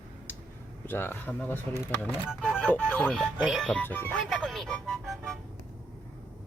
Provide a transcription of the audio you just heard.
보자, 하마가 소리 받았나? 어, 소리난다. 어, 깜짝이야. Cuenta conmigo.